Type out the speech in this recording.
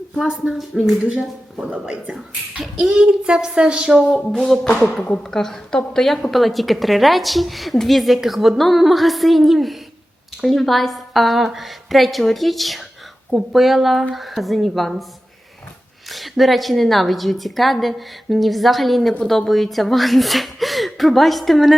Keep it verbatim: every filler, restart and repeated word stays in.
Класна, мені дуже подобається. І це все, що було по покупках. Тобто я купила тільки три речі, дві з яких в одному магазині Levi's, а третю річ купила в магазині Vans. До речі, ненавиджу ці кеди, мені взагалі не подобаються ванси. Пробачте мене.